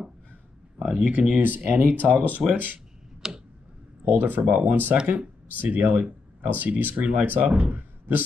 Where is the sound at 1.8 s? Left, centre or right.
Right.